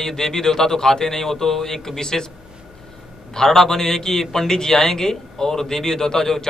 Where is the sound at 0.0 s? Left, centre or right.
Centre.